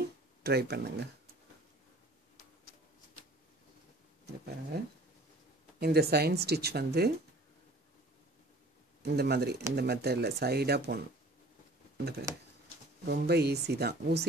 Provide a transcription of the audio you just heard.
Try பண்ணுங்கள். இதை பாருங்கள், இந்த சைன் ஸ்டிச் வந்து இந்த மாதிரி இந்த மெத்தடில் சைடாக போடணும். இந்த பாருங்க, ரொம்ப ஈஸி தான். ஊசி.